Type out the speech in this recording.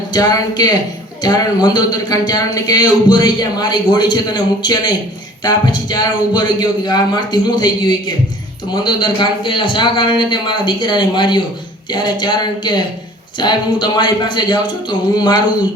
ચારણ કે ચારણ મંદોદર ખાન ચારણને કે એ ઊભો રહી જા, મારી ઘોડી છે, તને મૂકશે નહીં. તા પછી ચારણ ઊભો રહી ગયો કે આ મારથી શું થઈ ગયું કે. તો મંદોદર ખાન કે શા કારણે તે મારા દીકરાને માર્યો? ત્યારે ચારણ કે સાહેબ, હું તમારી પાસે જાઉં છું તો હું મારું.